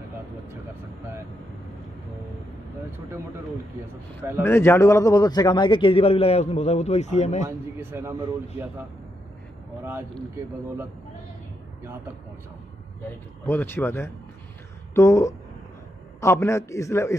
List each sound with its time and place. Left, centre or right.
4.4 s a man's voice: centre; by 7.4 s left
7.4 s a man's voice: centre
13.5 s a man's voice: centre